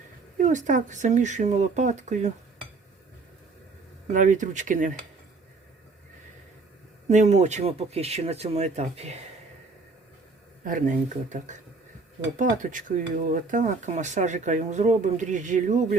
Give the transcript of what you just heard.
І ось так замішуємо лопаткою. Навіть ручки не вмочимо поки що на цьому етапі. Гарненько так. Лопаточкою, отак, масажика йому зробимо, дріжджі люблять.